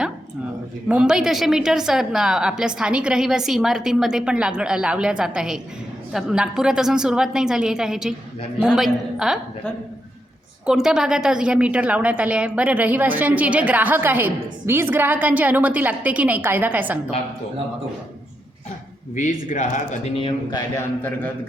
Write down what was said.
मुंबईत असे मीटर्स आपल्या स्थानिक रहिवासी इमारतींमध्ये पण लावल्या जात आहे. तर नागपुरात अजून सुरुवात नाही झाली आहे का ह्याची? मुंबईत कोणत्या भागात ह्या मीटर लावण्यात आले आहे? बरं, रहिवाशांची जे ग्राहक आहेत, वीज ग्राहकांची अनुमती लागते की नाही? कायदा काय सांगतो? लागतो. वीज ग्राहक अधिनियम कायद्याअंतर्गत.